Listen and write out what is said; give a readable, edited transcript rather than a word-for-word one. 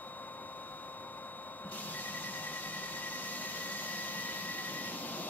(no speech)